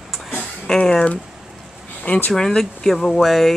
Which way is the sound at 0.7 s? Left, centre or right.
Centre.